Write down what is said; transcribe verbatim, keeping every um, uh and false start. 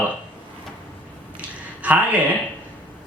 ಹಾಗೆ.